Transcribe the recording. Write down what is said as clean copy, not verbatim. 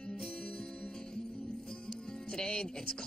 Today, it's